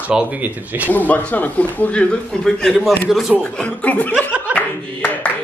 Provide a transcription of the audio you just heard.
Dalga getirecek. Oğlum baksana, kurt kocaydı, köpeklerin maskarası oldu. Hediye.